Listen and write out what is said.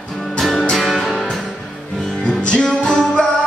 Would you move out?